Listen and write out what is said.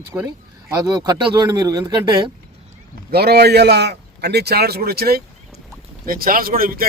అది కట్టలు చూడండి మీరు, ఎందుకంటే గౌరవ ఇవాళ అన్ని ఛానల్స్ కూడా వచ్చినాయి. నేను ఛానల్స్ కూడా.